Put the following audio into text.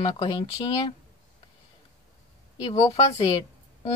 Uma correntinha e vou fazer